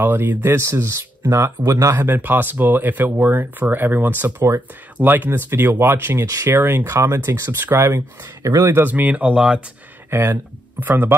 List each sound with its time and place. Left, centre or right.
0.0 s speech: right
1.7 s speech: right
2.0 s speech: right
6.9 s speech: right
8.4 s speech: right
8.8 s speech: right
10.0 s speech: right
10.3 s speech: right